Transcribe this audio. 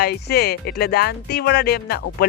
છે. એટલે દાંતીવાડા ડેમના ઉપર.